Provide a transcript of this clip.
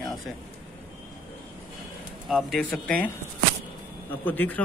यहाँ से आप देख सकते हैं, आपको दिख रहा।